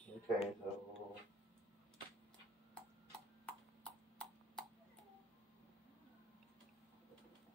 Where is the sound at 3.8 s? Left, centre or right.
Centre.